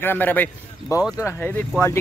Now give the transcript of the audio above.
मेरे भाई, बहुत हैवी क्वालिटी।